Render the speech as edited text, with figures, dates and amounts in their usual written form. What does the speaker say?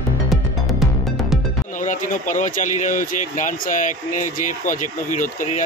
નવરાત્રિનો પર્વ ચાલી રહ્યો છે, જ્ઞાન સહાયકને જે પ્રોજેક્ટનો વિરોધ કરી રહ્યા.